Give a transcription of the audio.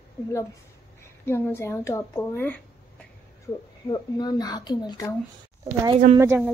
मतलब जंगल से आया हूँ, तो आपको मैं ना नहा के मिलता हूँ। तो गाइस अब मैं जंगल।